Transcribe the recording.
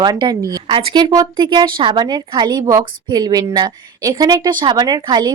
সাবানটা নিয়ে। আজকের পর থেকে আর সাবানের খালি বক্স ফেলবেন না। এখানে একটা সাবানের খালি।